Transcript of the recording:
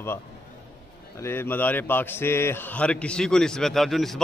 अरे मज़ार पाक से हर किसी को निस्बत है, और जो निस्बत।